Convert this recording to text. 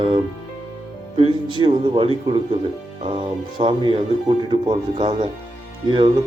பிரிஞ்சு வந்து வழி கொடுக்குது சாமியை வந்து கூட்டிகிட்டு போகிறதுக்காக. இதை வந்து.